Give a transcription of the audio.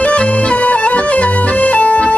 (no speech)